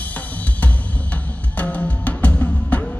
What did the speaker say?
(no speech)